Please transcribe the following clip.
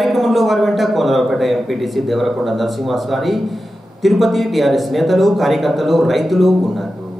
కార్యక్రమంలో వారి వెంట కోనరావుపేట ఎంపీటీసీ దేవరకొండ నరసింహస్వారి, తిరుపతి టీఆర్ఎస్ నేతలు, కార్యకర్తలు, రైతులు ఉన్నారు.